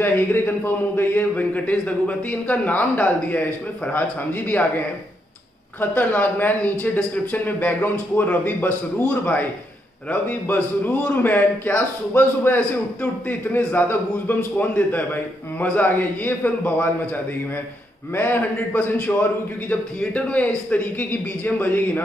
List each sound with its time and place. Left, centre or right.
0.0 s a man's voice: left
18.1 s a man's voice: left